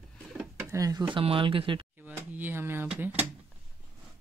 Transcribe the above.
इसको संभाल के सेट के बाद ये हम यहाँ पे।